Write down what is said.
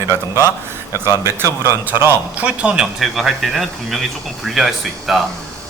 이라든가 약간 matte brown처럼 cool tone 염색을 할 때는 분명히 조금 불리할 수 있다.